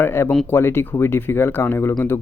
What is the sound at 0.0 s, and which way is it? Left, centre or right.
Speech, left.